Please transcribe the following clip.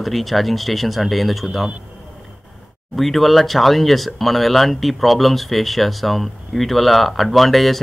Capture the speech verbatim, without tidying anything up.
Three charging stations అంటే ఏందో చూద్దాం. వీటి వల్ల ఛాలెంజెస్, మనం ఎలాంటి ప్రాబ్లమ్స్ ఫేస్ చేస్తాం, వీటి వల్ల అడ్వాంటేజెస్.